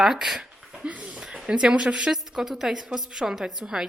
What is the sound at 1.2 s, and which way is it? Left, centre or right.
Speech, centre.